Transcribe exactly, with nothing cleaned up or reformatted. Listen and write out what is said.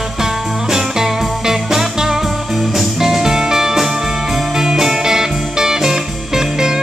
(no speech)